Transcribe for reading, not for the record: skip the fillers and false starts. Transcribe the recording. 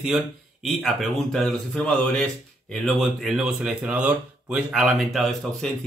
Y a pregunta de los informadores, el nuevo seleccionador pues ha lamentado esta ausencia.